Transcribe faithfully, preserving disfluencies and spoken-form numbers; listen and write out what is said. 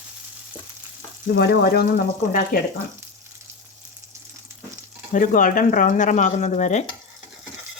ഇതുപോലെ ഓരോന്നും നമുക്ക് ഉണ്ടാക്കിയെടുക്കാം. ഒരു ഗോൾഡൻ ബ്രൗൺ നിറമാകുന്നത് വരെ.